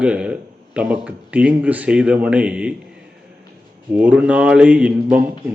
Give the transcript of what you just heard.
தமக்கு தீங்கு செய்தவனை ஒரு நாளை இன்பம்.